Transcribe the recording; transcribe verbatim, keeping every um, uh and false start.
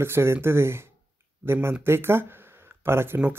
Excedente de, de manteca para que no